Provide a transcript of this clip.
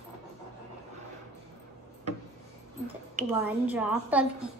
One drop of